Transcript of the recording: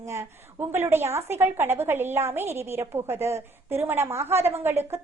உங்களுடைய ஆசைகள் கனவுகள் எல்லாமே நிறைவேறப் போகுது. திருமணம் ஆகாதவங்களுக்கு